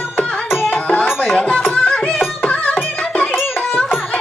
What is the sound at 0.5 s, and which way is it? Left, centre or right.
Music, left.